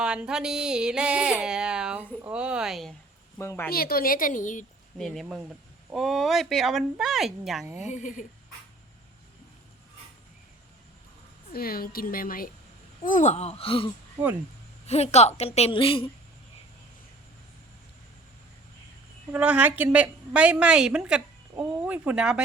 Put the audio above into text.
อนเท่านี้แล้ว โอ้ยเมืองบาน เนี่ยตัวเนี้ยจะหนี นี่นี่เมืองโอ้ย ไปเอามันบ้าหยัง กินใบไม้อู้ว้าว พุ่น เกาะกันเต็มเลย มันก็รอหากินใบไม้มันก็โอ้ยพุ่นเอาใบ